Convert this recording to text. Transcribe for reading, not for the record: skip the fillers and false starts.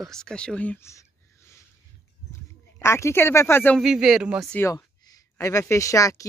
Os cachorrinhos. Aqui que ele vai fazer um viveiro, Moacir, ó. Aí vai fechar aqui.